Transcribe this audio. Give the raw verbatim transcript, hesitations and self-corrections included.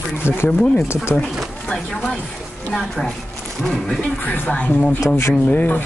Isso aqui é bonito até. Um montão de meia.